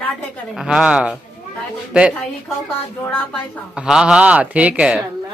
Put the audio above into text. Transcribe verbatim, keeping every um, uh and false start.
हाँ ते हाँ हाँ ठीक है।